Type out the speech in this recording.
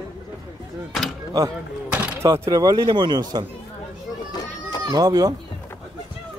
Ah, tahterevalli ile mi oynuyorsun sen? Ne yapıyorsun?